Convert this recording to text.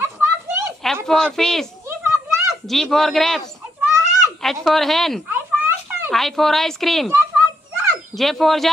F for fish, G for grapes, H for hen, I for ice cream, J for.